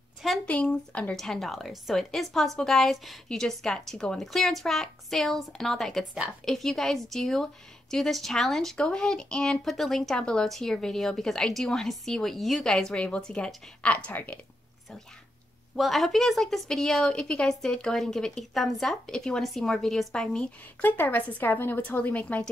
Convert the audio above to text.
10 things under $10. So it is possible, guys. You just got to go on the clearance rack, sales, and all that good stuff. If you guys do do this challenge, go ahead and put the link down below to your video because I do want to see what you guys were able to get at Target. So yeah. Well, I hope you guys liked this video. If you guys did, go ahead and give it a thumbs up. If you want to see more videos by me, click that red subscribe button. It would totally make my day.